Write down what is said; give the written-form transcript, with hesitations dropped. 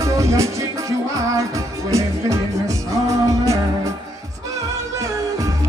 You think you are? We're living in a small world. Small world.